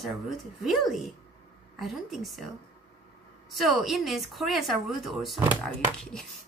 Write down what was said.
Are rude? Really? I don't think so. So it means Koreans are rude also. Are you kidding?